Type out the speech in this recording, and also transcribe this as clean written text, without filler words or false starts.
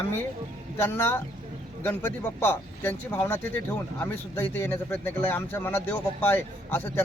आम्ही त्यांना गणपती बाप्पा त्यांची भावना तिथे ठेवून आम्ही सुद्धा इथे येण्याचा प्रयत्न केला आहे. आमच्या मनात देव बाप्पा आहे असं त्यांना.